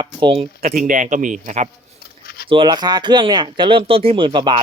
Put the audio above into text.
โครงกระทิงแดงก็มีนะครับ ส่วนราคาเครื่องเนี่ยจะเริ่มต้นที่10,000กว่าบาท